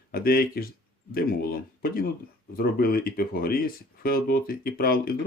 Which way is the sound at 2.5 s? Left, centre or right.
Left.